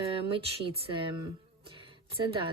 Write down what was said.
Мечі це да.